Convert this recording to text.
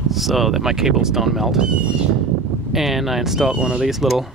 so that my cables don't melt. And I installed one of these little